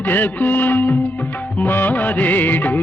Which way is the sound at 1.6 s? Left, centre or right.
Left.